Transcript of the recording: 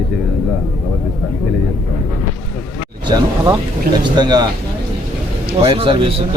చేసే విధంగా ప్రవర్తిస్తానని తెలియజేస్తాను. ఇచ్చాను. ఖచ్చితంగా ఫైర్ సర్వీస్.